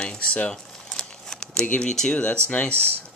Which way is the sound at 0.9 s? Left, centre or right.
Centre.